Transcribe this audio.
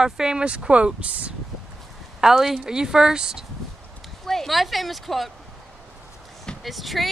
Our famous quotes. Allie, are you first? Wait. My famous quote is tree.